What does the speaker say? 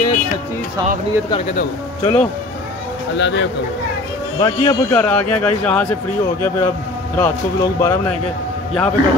सच्ची साफ नीयत करके दो। चलो अल्लाह दे हुक्म। बाकी अब घर आ गए गाइस, यहाँ से फ्री हो गया, फिर अब रात को व्लॉग दोबारा बनाएंगे। यहाँ पे।